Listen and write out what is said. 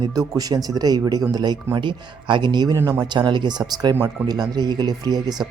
ಇದ್ದು ಖುಷಿ ಅನಿಸಿದರೆ ಈ ವಿಡಿಯೋಗೆ ಒಂದು ಲೈಕ್ ಮಾಡಿ. ಹಾಗೆ ನೀವೇನು ನಮ್ಮ ಚಾನಲ್ಗೆ ಸಬ್ಸ್ಕ್ರೈಬ್ ಮಾಡ್ಕೊಂಡಿಲ್ಲ ಅಂದರೆ ಈಗಲೇ ಫ್ರೀಯಾಗಿ.